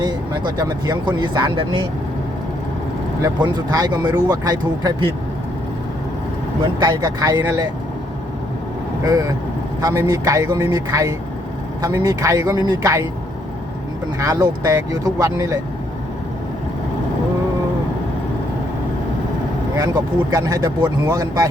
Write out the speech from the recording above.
มันก็จะมาเถียงคนอีสานแบบนี้ และผลสุดท้ายก็ไม่รู้ว่าใครถูกใครผิด เหมือนไก่กับไข่นั่นแหละ เออ ถ้าไม่มีไก่ก็ไม่มีไข่ ถ้าไม่มีไข่ก็ไม่มีไก่ มันปัญหาโลกแตกอยู่ทุกวันนี่แหละ โอ้ งั้นก็พูดกันให้แต่ปวดหัวกันไป